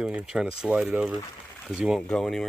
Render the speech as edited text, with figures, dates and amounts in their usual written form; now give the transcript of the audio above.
When you're trying to slide it over because you won't go anywhere.